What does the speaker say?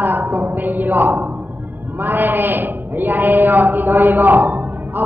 Sofeilo. Mareme, Yareo Idoigo.